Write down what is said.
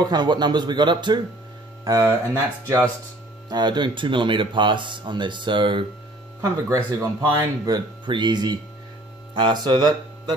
Kind of what numbers we got up to, and that's just doing 2mm pass on this, so kind of aggressive on pine, but pretty easy. So that